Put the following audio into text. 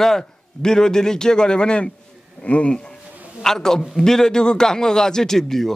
विरोधीले के गर्यो भने अर्को विरोधीको कामको गाछै टिपिदियो।